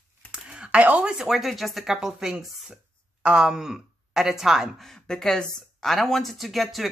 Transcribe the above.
I always order just a couple things at a time because I don't want it to get too